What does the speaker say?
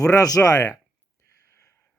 Вражає.